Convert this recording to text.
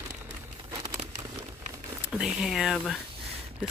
They have this.